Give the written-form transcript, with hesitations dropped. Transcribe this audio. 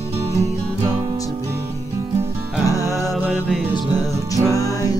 Long to be. Ah, but I may as well try.